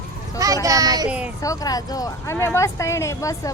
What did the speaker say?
છોકરા માટે. છોકરા જો, અમે બસ ત્રણે બસ.